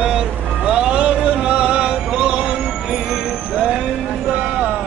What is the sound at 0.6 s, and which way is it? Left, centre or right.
Music, right.